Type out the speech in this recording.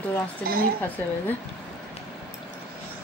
तो रास्ते में नहीं फंसे हुए थे।